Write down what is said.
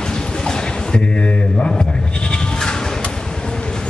Lá atrás.